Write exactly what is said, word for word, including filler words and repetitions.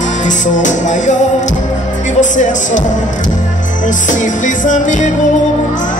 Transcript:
Que sou o maior e você é só um simples amigo.